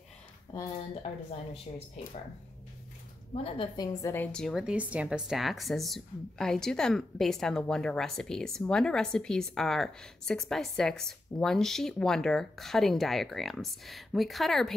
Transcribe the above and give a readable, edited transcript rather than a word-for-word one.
And our designer series paper. One of the things that I do with these Stamp-A-Stacks is I do them based on the Wonder Recipes. Wonder Recipes are 6x6, one sheet wonder cutting diagrams. We cut our